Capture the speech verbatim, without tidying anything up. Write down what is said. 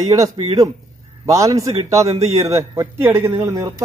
കൈയുടെ സ്പീഡും ബാലൻസ് കിട്ടാതെ എന്ത് ചെയ്യരുത്, ഒറ്റയടിക്ക് നിങ്ങൾ നിർത്താൻ.